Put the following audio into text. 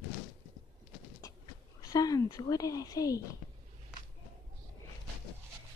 Sans, what did I say?